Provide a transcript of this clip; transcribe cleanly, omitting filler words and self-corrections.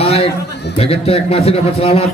Baik, Begetek masih dapat selamat.